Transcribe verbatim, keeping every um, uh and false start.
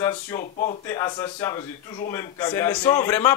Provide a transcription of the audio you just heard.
Portées à sa charge, toujours même Kagame. Ce ne sont vraiment.